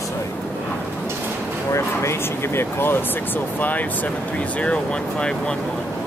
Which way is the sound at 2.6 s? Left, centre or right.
Left.